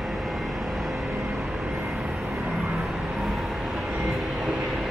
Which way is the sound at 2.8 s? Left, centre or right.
Centre.